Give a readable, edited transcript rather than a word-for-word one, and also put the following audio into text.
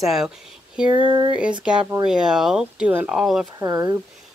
So here is Gabrielle doing all of her